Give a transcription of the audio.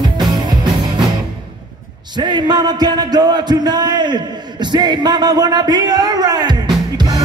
Say, mama, can I go out tonight? Say, mama, wanna be alright? You gotta